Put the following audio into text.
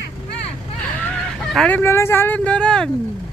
Salim dulu, salim turun.